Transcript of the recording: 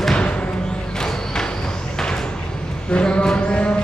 Still got on now.